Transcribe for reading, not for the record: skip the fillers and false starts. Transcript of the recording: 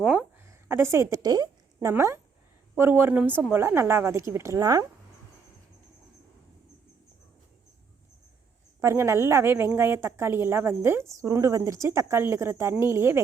அதை சேர்த்துட்டு நம்ம ஒரு நிமிஷம் போல் நல்லா வதக்கி விட்டுடலாம். பாருங்கள், நல்லாவே வெங்காய தக்காளி எல்லாம் வந்து சுருண்டு வந்துருச்சு. தக்காளியில் இருக்கிற தண்ணியிலேயே.